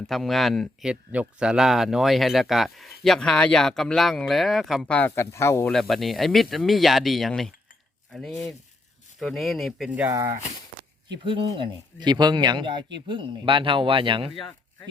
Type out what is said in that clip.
ทำงานเฮ็ดยกศาลาน้อยให้แล้วก็อยากหายากำลังแล้วคำพากันเท่าแล้วบัดนี้ไอ้มิตรมียาดีหยังนี่ อันนี้ ตัวนี้นี่เป็นยา ขี้ผึ้งอันนี้ ขี้เพิงหยัง ยาขี้ผึ้งนี่ บ้านเฮาว่าหยัง